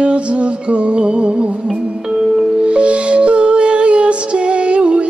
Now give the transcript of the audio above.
Fields of gold. Will you stay with